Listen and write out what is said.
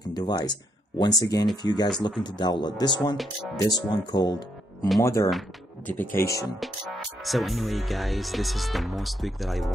Device. Once again, if you guys looking to download this one called Modern Depiction. So anyway guys, this is the most tweak that I